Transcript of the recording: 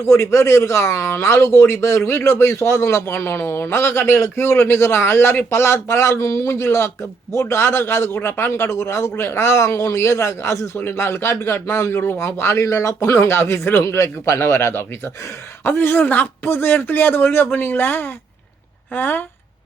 கோடி பேர் இருக்கான், 4 கோடி பேர் வீட்டில் போய் சோதனை பண்ணணும். நகை கடையில் க்யூவில் நிற்கிறான், எல்லாரையும் பல்லார் பல்லார்னு மூஞ்சில் போட்டு ஆதார் கார்டு கொடுறா, பேன் கார்டு கொடுறா, அது கூட நகை வாங்கணும், ஏறா காசு சொல்லி நாலு காட்டு காட்டினான்னு சொல்லுவான். வாலிலெல்லாம் பண்ணுவாங்க ஆஃபீஸர், உங்களுக்கு பண்ண வராது ஆஃபீஸர். ஆஃபீஸர் 40 இடத்துலையே அதை ஒழுங்காக பண்ணீங்களா? ஆ?